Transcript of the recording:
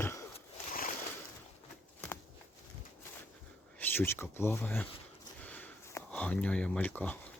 Щучка плаває, ганяє малька.